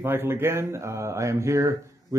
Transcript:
Michael again. I am here with